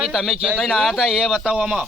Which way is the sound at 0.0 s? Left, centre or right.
Centre.